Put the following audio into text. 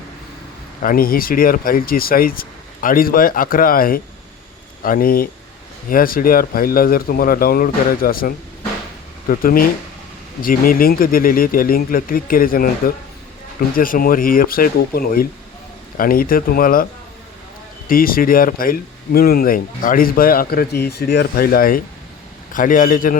आणि ही CDR फाईलची size 2.5 bye 11 आहे. आणि ह्या CDR फाईलला जर तुम्हाला डाउनलोड करायचं असेल तर तुम्ही जी मी लिंक दिलेली आहे त्या लिंकला क्लिक केल्याच्यानंतर तुमच्यासमोर ही वेबसाईट ओपन होईल आणि इथं तुम्हाला ती CDR file मिळून जाईल. 2.5 बाय 11ची ही CDR file आहे. खाली आल्याच्यानंतर.